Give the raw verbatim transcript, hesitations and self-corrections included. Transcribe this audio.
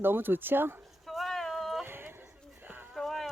너무 좋죠? 좋아요. 네, 좋습니다. 좋아요.